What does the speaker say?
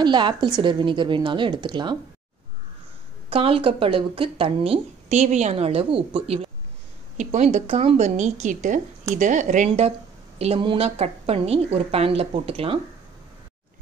இல்லை apple cider vinegar வேணாலும் எடுத்துக்கலாம். 1/4 கப் அளவுக்கு தண்ணி, தேவையான அளவு உப்பு. இப்போ இந்த காம்பை நீக்கிட்டு இதை 2 இல்லை 3 கட் பண்ணி ஒரு பேனில் போட்டுக்கலாம்.